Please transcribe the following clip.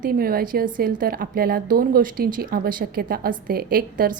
ती मिळवायची असेल तर आपल्याला दोन गोष्टींची आवश्यकता असते. एक तर